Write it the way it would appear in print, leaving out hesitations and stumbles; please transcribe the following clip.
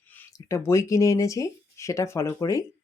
একটা বই কিনে এনেছি, সেটা ফলো করেই।